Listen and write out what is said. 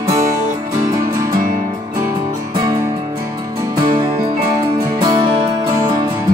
(no speech)